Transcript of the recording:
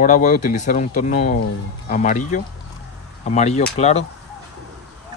Ahora voy a utilizar un tono amarillo, amarillo claro.